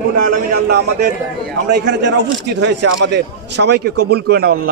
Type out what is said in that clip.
আলামিন আল্লাহ আমাদের, আমরা এখানে যারা উপস্থিত হয়েছে আমাদের সবাইকে কবুল করে নাও আল্লাহ।